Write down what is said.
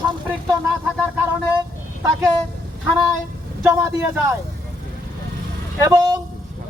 সম্পৃক্ত না থাকার কারণে তাকে থানায় জমা দিয়ে যায় এবং।